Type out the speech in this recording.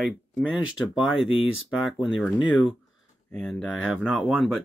I managed to buy these back when they were new, and I have not one but